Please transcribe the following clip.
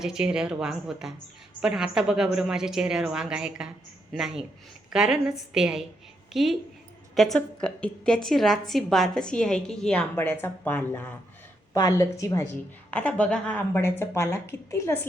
माझ्या चेहऱ्यावर वांग होता, पण आता बघा बरं, माझ्या चेहऱ्यावर वांग आहे का? नाही. कारणच ते आहे की त्याची रातची बातच ही आहे की ही आंबाड्याचा पाला, पालकची भाजी. आता बघा, हा आंबाड्याचा पाला किती.